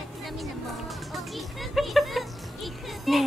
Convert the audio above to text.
ね。